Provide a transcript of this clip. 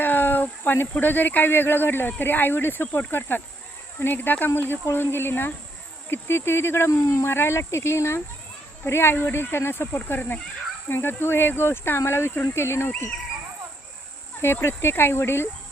आणि पुढं जरी काही वेगळं घडलं तरी आईवडील सपोर्ट करतात. पण एकदा का मुलगी पळून गेली ना, किती ती तिकडं मरायला टेकली ना, तरी आईवडील त्यांना सपोर्ट करत नाही, कारण का तू हे गोष्ट आम्हाला विसरून केली नव्हती. हे प्रत्येक आईवडील.